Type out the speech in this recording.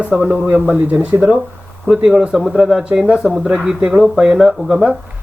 ಸವಣೂರು ಎಂಬಲ್ಲಿ ಜನಿಸಿದರು. ಕೃತಿಗಳು ಸಮುದ್ರದಾಚೆಯಿಂದ, ಸಮುದ್ರ ಗೀತೆಗಳು, ಪಯಣ, ಉಗಮ.